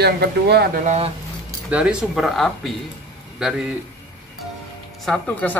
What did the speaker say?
Yang kedua adalah dari sumber api dari 1 ke